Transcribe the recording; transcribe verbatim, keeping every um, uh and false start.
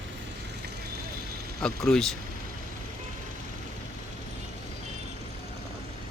આ ક્રૂઝ.